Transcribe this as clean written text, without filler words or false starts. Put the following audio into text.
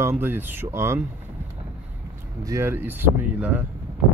Andayız şu an. Diğer ismiyle.